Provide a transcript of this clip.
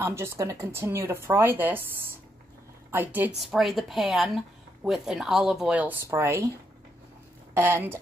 I'm just going to continue to fry this. I did spray the pan with an olive oil spray, and